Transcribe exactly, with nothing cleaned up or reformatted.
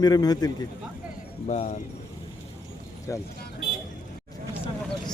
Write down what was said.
Rummy होतील की. बर, चाल.